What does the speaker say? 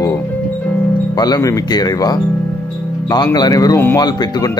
வல்லமை மிக்க இறைவா, நாங்கள் அனைவரும் உம்மால் பெற்றுக்கொண்ட